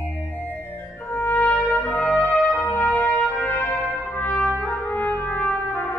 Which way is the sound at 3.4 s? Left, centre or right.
Left.